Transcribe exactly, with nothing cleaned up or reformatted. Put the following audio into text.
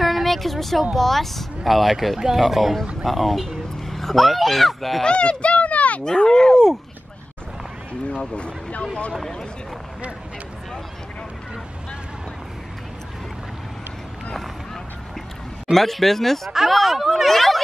Tournament because we're so boss. I like it. Uh-oh. Uh-oh. What oh, yeah! is that? A donut! Woo! Much business? I want, I want.